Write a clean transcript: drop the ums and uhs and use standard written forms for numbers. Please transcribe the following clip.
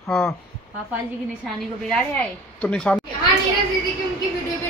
हाँ। पापा जी की निशानी को बिगाड़े आए। तो निशान। हाँ, नीरज दीदी की उनकी वीडियो।